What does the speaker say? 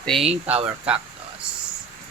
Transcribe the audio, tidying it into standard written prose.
Ating tower cactus.